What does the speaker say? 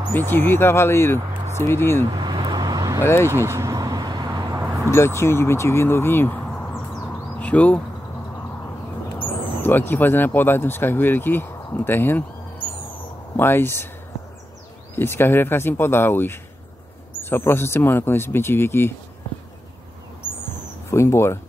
Bem-te-vi Cavaleiro Severino. Olha aí, gente. Filhotinho de bem-te-vi novinho. Show. Tô aqui fazendo a podagem de uns cajueiros aqui no terreno. Mas esse cajueiro vai ficar sem podar hoje. Só a próxima semana, quando esse bem-te-vi aqui for embora.